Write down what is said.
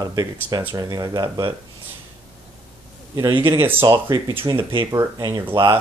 A big expense or anything like that, but you know, you're gonna get saltcrete between the paper and your glass.